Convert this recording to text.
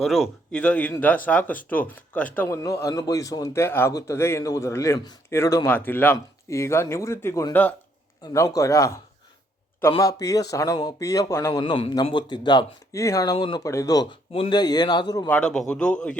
ಅವರು ಇದರಿಂದ ಸಾಕಷ್ಟು ಕಷ್ಟವನ್ನು ಅನುಭವಿಸುವಂತೆ ಆಗುತ್ತದೆ ಎನ್ನುವುದರಲ್ಲಿ ಎರಡು ಮಾತಿಲ್ಲ. ಈಗ ನಿವೃತ್ತಿಗೊಂಡ ನೌಕರ ತಮ್ಮ PF ಹಣವನ್ನು ನಂಬುತ್ತಿದ್ದ. ಈ ಹಣವನ್ನು ಪಡೆದು ಮುಂದೆ ಏನಾದರೂ ಮಾಡಬಹುದು.